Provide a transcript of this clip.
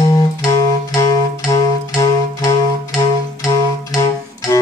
(no speech)